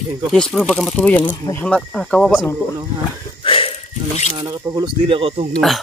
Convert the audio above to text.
Yes bro, baka matuluyan mo. Ay, kawawa naman po. Ano, nakapagulos dili ako itong.